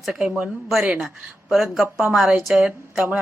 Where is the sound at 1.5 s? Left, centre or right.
Centre.